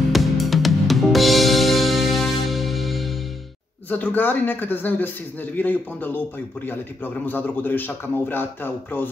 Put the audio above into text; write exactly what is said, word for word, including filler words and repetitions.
Zadrugari nekada znaju da se iznerviraju, pa onda lupaju po reality programu Zadruga, udaraju šakama u vrata, u prozor.